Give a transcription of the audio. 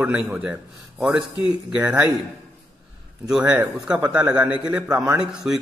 नहीं हो जाए। और इसकी गहराई जो है उसका पता लगाने के लिए प्रामाणिक सुई।